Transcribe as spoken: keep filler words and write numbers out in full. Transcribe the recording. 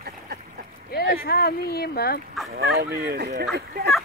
Yes, haal me in, man. Haul me in, yeah.